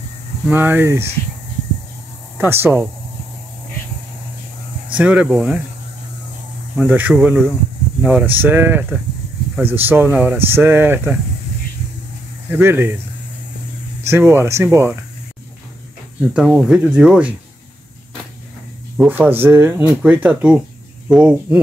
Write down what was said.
Mas tá sol. O Senhor é bom, né? Manda chuva na hora certa, faz o sol na hora certa. É beleza. Simbora, simbora. Então o vídeo de hoje vou fazer um coelho tatu ou um